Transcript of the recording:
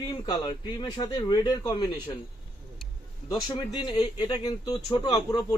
Cream colour, ক্রিমের সাথে red এর কম্বিনেশন। দশমীর দিন এটা কিন্তু ছোট আপুরা।